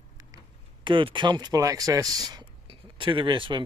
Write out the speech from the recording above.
Good, comfortable access to the rear swim.